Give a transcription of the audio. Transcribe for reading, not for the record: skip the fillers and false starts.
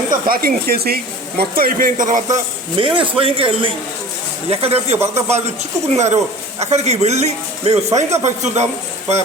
అంతా ప్యాకింగ్ చేసి మొత్తం అయిపోయిన తర్వాత మేమే స్వయంగా వెళ్ళి ఎక్కడైతే వరద బాధితులు చిక్కుకున్నారో అక్కడికి వెళ్ళి మేము స్వయంగా పంచుతున్నాం.